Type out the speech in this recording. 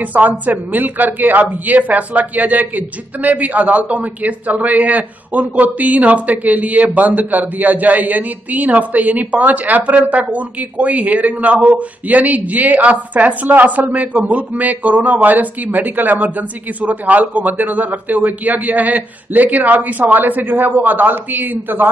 पाकिस्तान से मिल करके अब ये फैसला किया जाए कि जितने भी अदालतों में केस चल रहे हैं उनको 3 हफ्ते के लिए बंद कर दिया जाए, यानी 3 हफ्ते यानी 5 अप्रैल तक उनकी कोई हेयरिंग ना हो। यानी ये फैसला असल में मुल्क में कोरोना वायरस की मेडिकल इमरजेंसी की सूरत हाल को मद्देनजर रखते हुए किया गया है। लेकिन अब इस हवाले से जो है वो अदालती इंतजाम।